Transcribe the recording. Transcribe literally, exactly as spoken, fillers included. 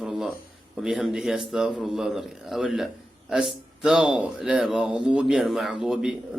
വബിഹംദിഹി അസ്തഗ്ഫിറുല്ലാഹ് എന്ന് പറയും. അതല്ല, അസ്തോ അല്ലേ, മഗ്ദൂബിയാണ്, മഅദൂബി.